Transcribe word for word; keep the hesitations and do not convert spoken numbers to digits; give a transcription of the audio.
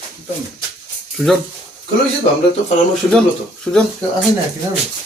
সুজন। কোনো হয়েছে তো, আমরা তো ফালানো সুজন। তো। সুজন। আছে না কি না?